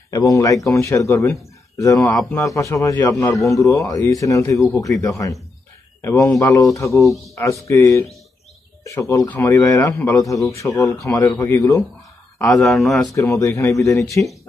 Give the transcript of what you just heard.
এবং like comment share করবেন, যেন আপনার পাশাপাশি আপনার বন্ধুরাও এই চ্যানেল থেকে উপকৃত হয়। এবং ভালো থাকুক আজকে সকল খামারি ভাইয়েরা, ভালো থাকুক সকল খামারের পাখিগুলো। আজ আর নয়, আজকের মতো এখানে বিদায় নিচ্ছি।